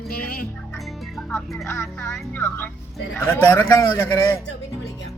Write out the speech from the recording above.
തിരക്കാണോ ചക്കരെ? പിന്നെ വിളിക്കാം.